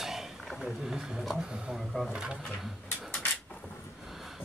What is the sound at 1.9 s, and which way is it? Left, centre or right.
Speech, centre.